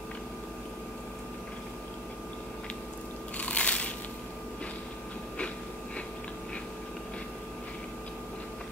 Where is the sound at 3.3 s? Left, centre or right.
Centre.